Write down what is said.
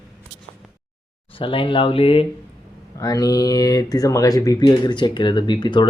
Saline लावली आणि तिचं मगाशी BP वगैरे चेक केलं तर BP थोडं.